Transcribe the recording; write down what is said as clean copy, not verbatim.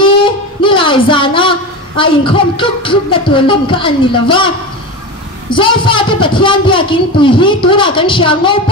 Nilai zana a inkhawm tluk tluk na tur lam kha a ni lova. Zofate Pathian biakin pui hi tunah kan hria ngo.